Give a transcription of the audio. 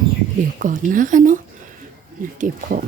เดี๋ยวก่อนนะคะเนาะ เก็บของ